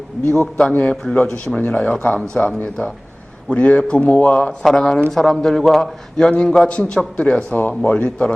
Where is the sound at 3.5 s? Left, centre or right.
Left.